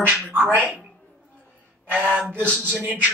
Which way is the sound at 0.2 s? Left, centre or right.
Right.